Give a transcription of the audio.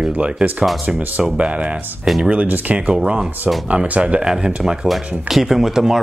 Dude, like, this costume is so badass and you really just can't go wrong. So I'm excited to add him to my collection. Keeping with the Marvel